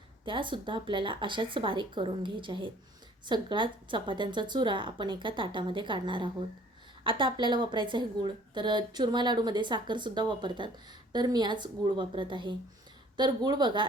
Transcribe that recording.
त्यासुद्धा आपल्याला अशाच बारीक करून घ्यायच्या आहेत. सगळा चपात्यांचा चुरा आपण एका ताटामध्ये काढणार आहोत. आता आपल्याला वापरायचा आहे गूळ. तर चुरमा लाडूमध्ये साखरसुद्धा वापरतात, तर मी आज गूळ वापरत आहे. तर गूळ बघा.